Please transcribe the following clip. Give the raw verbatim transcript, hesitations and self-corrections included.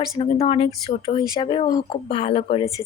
পারছেন, ও কিন্তু অনেক ছোট হিসাবে ও খুব ভালো করেছে।